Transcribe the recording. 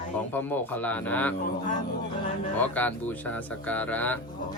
ของพระโมคคัลลานะ ขอการบูชาสักการะ